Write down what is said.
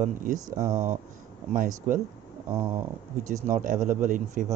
One is MySQL, which is not available in free.